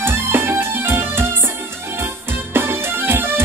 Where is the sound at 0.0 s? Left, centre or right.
Right.